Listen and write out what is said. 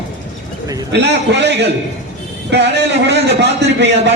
என்ன கொலைகள். இப்ப இடையில கூட இந்த பார்த்திருப்பீங்க.